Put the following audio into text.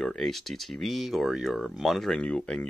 HDTV or your monitor, and you